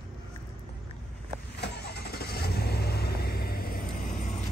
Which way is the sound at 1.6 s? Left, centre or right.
Left.